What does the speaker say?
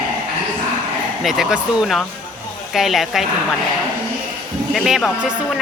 เหนื่อยใจก็สู้เนาะ ใกล้แล้วใกล้ถึงวันแล้ว แม่แม่บอกสู้ๆนะ